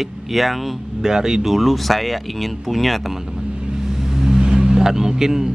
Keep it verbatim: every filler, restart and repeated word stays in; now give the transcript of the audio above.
Yang dari dulu saya ingin punya teman-teman. Dan mungkin